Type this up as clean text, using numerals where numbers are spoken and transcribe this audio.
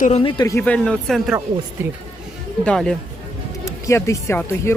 Сторони торгівельного центра «Острів». Далі 50.